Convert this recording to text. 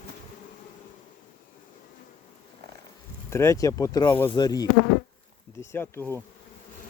Третя потрава за рік. 10.